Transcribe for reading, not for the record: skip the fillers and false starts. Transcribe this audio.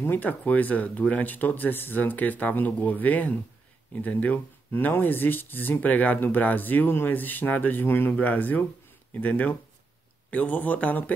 Muita coisa durante todos esses anos que ele estava no governo, entendeu? Não existe desempregado no Brasil, não existe nada de ruim no Brasil, entendeu? Eu vou votar no